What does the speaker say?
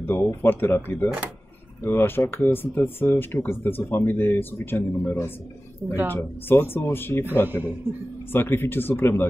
Două, foarte rapidă. Așa că sunteți, știu că sunteți o familie suficient de numeroasă aici. Soțul și fratele. Sacrificiu suprem, dacă.